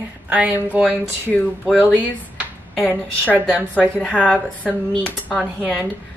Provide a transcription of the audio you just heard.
I am going to boil these and shred them so I can have some meat on hand.